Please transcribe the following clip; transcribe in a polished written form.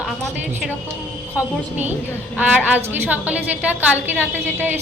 আমাদের সেরকম খবর নেই। আর আজকে সকালে যেটা, কালকে রাতে যেটা।